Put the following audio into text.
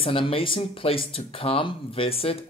It's an amazing place to come, visit,